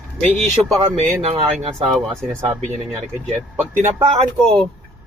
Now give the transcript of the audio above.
May issue pa kami ng aking asawa, sinasabi niya nangyari kay Jet. Pag tinapakan ko